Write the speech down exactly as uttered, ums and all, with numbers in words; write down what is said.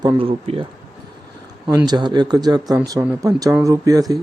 રૂપિયા. અંજાર એક હજાર ત્રણસો ને પંચાણું રૂપિયાથી.